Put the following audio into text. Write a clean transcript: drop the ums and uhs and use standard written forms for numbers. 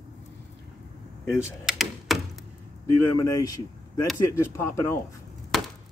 Is delamination. That's it just popping off.